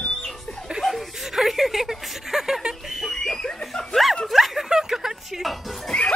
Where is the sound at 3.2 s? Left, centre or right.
Centre.